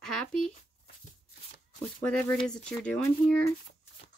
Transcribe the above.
Happy with whatever it is that you're doing here.